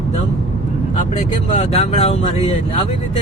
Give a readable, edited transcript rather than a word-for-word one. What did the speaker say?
એકદમ. આપણે કેમ ગામડાઓમાં રહીએ એટલે આવી રીતે.